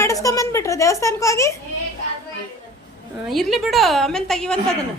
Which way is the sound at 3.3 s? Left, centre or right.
Centre.